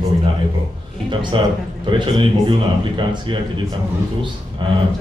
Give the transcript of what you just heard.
Na Apple. Pýtam sa, prečo nie je mobilná aplikácia, keď je tam Bluetooth a